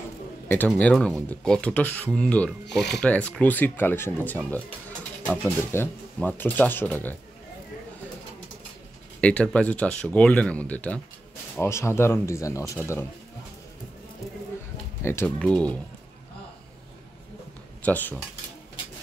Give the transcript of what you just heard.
এটা মেরুনের মধ্যে কতটা সুন্দর, কতটা এক্সক্লুসিভ কালেকশন দিচ্ছি আমরা আপনাদেরকে মাত্র 400 টাকায়। এটার প্রাইসও 400, গোল্ডেনের মধ্যে এটা অসাধারণ ডিজাইন, অসাধারণ। এটা ব্লু 400।